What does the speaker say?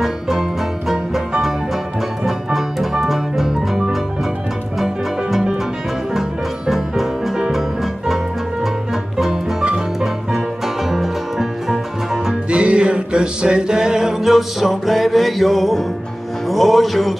Dire que ces terres nous sont plein aujourd'hui.